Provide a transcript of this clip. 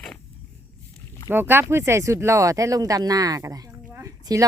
บอกกับคือใส่สุดหล่อแต่ลงดำนาก็ได้ สิหล่อ.